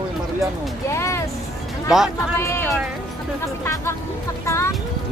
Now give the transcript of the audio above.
Mariano. Yes. Ba- Ang mayor. Kapitakang kapitan.